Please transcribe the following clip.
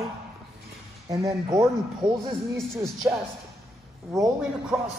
And then Gordon pulls his knees to his chest, rolling across.